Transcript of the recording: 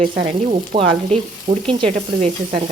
వేసానండి. ఉప్పు ఆల్రెడీ ఉడికించేటప్పుడు వేసేసాం.